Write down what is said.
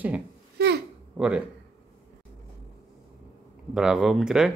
Ναι. Ωραία. Μπράβο, μικρέ.